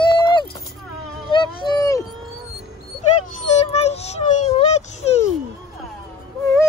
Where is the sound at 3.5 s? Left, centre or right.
Left.